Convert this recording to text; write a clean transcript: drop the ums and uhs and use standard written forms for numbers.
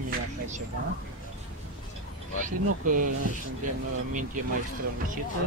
E așa ceva. Și nu că suntem minte mai strălucită.